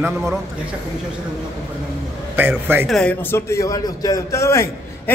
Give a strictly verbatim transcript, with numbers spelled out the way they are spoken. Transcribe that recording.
Fernando Moronta. Ya esa comisión se reunió con Fernando Moronta. Perfecto. Nosotros llevarle a ustedes, ustedes ven.